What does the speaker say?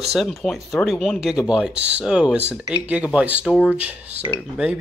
7.31 gigabytes. So it's an 8 gigabyte storage. So maybe.